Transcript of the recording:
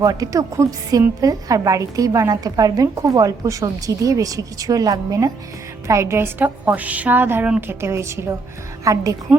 বটে তো, খুব সিম্পল আর বাড়িতেই বানাতে পারবেন, খুব অল্প সবজি দিয়ে, বেশি কিছু লাগবে না। ফ্রাইড রাইসটা অসাধারণ খেতে হয়েছিল। আর দেখুন।